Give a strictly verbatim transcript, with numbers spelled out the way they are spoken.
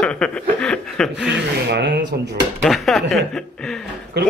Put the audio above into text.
수줍음이 많은 손주. 네. 그리고.